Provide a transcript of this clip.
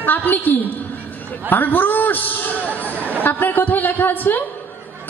আপনি কি? আমি পুরুষ। আপনার কোথায় লেখা আছে?